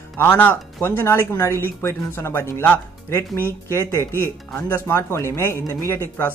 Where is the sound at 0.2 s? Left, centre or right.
Left.